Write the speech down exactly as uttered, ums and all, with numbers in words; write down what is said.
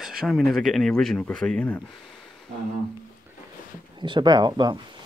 It's a shame we never get any original graffiti, innit? I know. It's about, but...